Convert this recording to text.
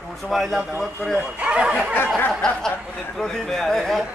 কোন সময় আইলাম তোমার করে। প্রদীপ।